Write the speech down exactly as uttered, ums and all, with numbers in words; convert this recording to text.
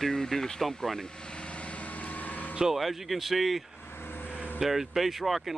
To do the stump grinding. So as you can see, there's base rock and